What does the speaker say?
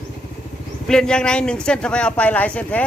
เปลี่ยนยางในหนึ่งเส้นทำไมเอาไปหลายเส้นแท้